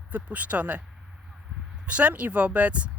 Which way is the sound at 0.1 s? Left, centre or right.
Right.